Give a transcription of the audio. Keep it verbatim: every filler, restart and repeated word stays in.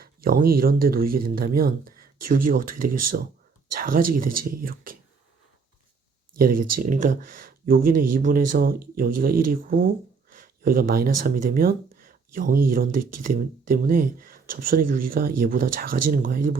영이 이런 데 놓이게 된다면 기울기가 어떻게 되겠어? 작아지게 되지, 이렇게. 이해되겠지? 그러니까 여기는 이 분에서 여기가 일이고 여기가 마이너스 삼이 되면 영이 이런 데 있기 때문에 접선의 기울기가 얘보다 작아지는 거야, 일.